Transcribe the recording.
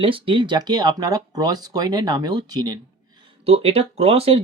Still, যাকে আপনারা cross কয়েনের নামেও চিনেন। তো এটা ক্রসের।